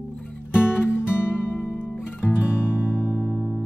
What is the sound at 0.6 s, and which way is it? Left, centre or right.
Music, left.